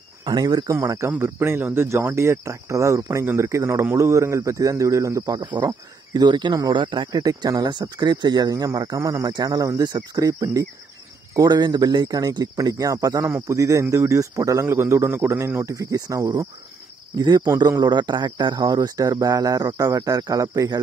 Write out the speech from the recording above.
அனைவருக்கும் வணக்கம். விற்பனையில் வந்து John Deere tractor தான் விற்பனைக்கு வந்திருக்கு. இதனோட முழு விவரங்கள் பற்றி தான் இந்த வீடியோவில் வந்து பார்க்க போகிறோம். இது வரைக்கும் நம்மளோட டிராக்டர் டெக் சேனலை சப்ஸ்கிரைப் செய்யாதீங்க, மறக்காமல் நம்ம சேனலை வந்து சப்ஸ்கிரைப் பண்ணி கூடவே இந்த பெல் ஐக்கானை கிளிக் பண்ணிக்கங்க. அப்போ தான் நம்ம புதிதாக எந்த வீடியோஸ் போட்டாலும் உங்களுக்கு வந்து உடனுக்குடனே நோட்டிஃபிகேஷனாக வரும். இதே போன்று உங்களோட tractor, harvester, baler, rotavator, கலப்பைகள்,